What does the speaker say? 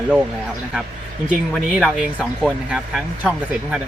โลกแล้วนะครับ จริงๆ วันนี้เราเอง 2 คนนะครับ ทั้งช่องเกษตรพึ่งพาตน